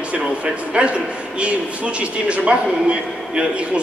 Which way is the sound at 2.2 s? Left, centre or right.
Right.